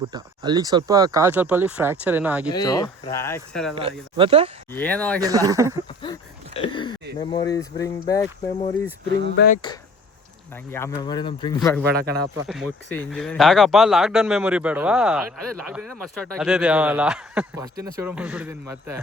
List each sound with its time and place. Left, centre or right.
0.0 s speech: centre
2.5 s speech: centre
3.8 s speech: centre
4.7 s speech: centre
5.2 s speech: centre
6.0 s a sound: centre
7.2 s speech: centre
9.3 s speech: left
10.7 s speech: centre